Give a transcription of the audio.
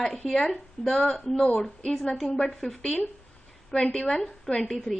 Here the node is nothing but 15, 21, 23.